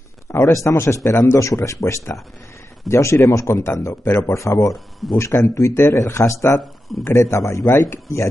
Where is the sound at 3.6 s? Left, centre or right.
Left.